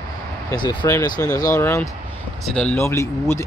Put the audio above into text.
You can see the frameless windows all around. You see the lovely wood